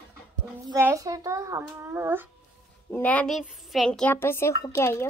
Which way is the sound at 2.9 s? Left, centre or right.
Centre.